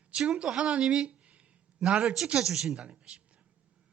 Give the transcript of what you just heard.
지금도 하나님이 나를 지켜주신다는 것입니다.